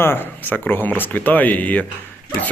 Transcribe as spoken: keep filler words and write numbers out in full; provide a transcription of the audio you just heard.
Все кругом розквітає і від